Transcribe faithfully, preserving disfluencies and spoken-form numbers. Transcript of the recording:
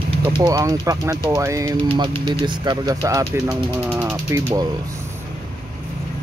Ito po ang truck na to ay magdidiskarga sa atin ng mga pebbles.